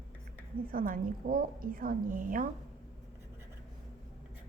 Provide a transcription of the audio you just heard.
이 선 아니고 이 선이에요.